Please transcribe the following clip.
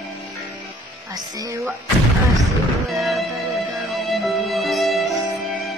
Kasi wala talaga akong boses.